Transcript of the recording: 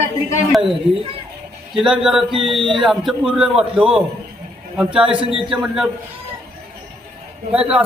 काय झाली तिला जरा ती आमच्या पूर्वीला वाटलं हो, आमच्या आई संग इथे म्हटलं काय तर.